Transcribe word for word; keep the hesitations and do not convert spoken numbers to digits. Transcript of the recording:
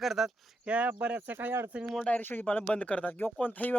करतात. या बऱ्याचशा काही अडचणीमुळे डायरेक्ट शेळीपालन बंद करतात किंवा कोणताही.